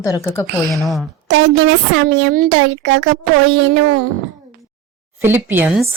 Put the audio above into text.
దొరకకపోయెను. తగిన సమయం దొరకకపోయెను. Philippians.